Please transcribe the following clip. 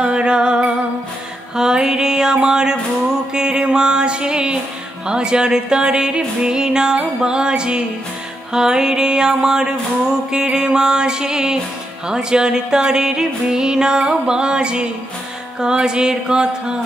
তারা। হায় রে আমার বুকের মাঝে হাজার তারের বীণা বাজে, হায় রে আমার বুকের মাঝে হাজার তারের বীণা বাজে, কাজের কথা।